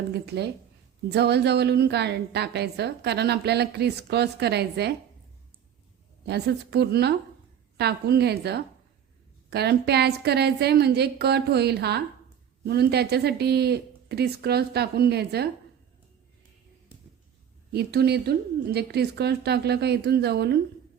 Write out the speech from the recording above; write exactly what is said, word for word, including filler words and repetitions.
घेतलंय. जवळजवळून का टाकायचं, कारण आपल्याला क्रिस क्रॉस करायचं आहे. असंच पूर्ण टाकून घ्यायचं, कारण पॅच करायचं आहे म्हणजे कट होईल हा, म्हणून त्याच्यासाठी क्रिस क्रॉस टाकून घ्यायचं. इथून इथून म्हणजे क्रिस क्रॉस टाकलं का इथून जवळून.